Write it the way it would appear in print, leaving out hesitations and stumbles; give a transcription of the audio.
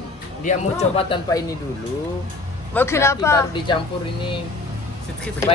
Dia mau coba tanpa ini dulu. Bah, kenapa? Nanti baru dicampur ini. C'est très très.